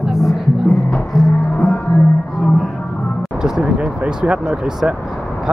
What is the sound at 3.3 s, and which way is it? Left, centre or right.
Speech, centre.